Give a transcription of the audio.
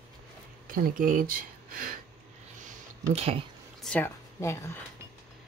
Kind of gauge. Okay, so now.